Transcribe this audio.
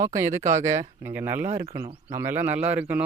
நோக்கம் எதுக்காக? நீங்கள் நல்லா இருக்கணும், நம்ம எல்லாம் நல்லா இருக்கணும்.